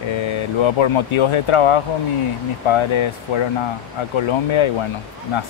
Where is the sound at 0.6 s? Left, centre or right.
Left.